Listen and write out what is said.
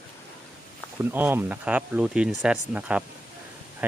คุณอ้อมนะครับรูทีนแซนะครับ